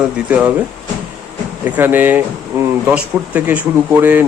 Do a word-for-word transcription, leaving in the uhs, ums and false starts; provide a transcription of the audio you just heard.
দিতে হবে। এখানে দশ ফুট থেকে শুরু করে।